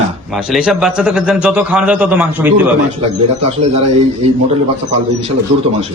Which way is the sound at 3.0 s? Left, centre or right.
Centre.